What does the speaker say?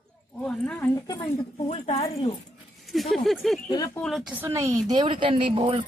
ఓ అన్న, అందుకే మన ఇంటికి పువ్వులు తారీలు ఇలా పువ్వులు వచ్చేస్తున్నాయి దేవుడికండి. బోల్.